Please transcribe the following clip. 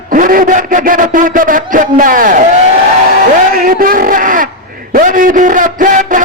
খুনিদেরকে কেন তুলতে পারছেন না? এই ইঁদুররা।